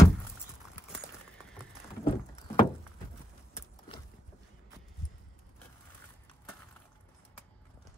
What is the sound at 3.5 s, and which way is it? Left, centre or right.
Clip-clop, centre.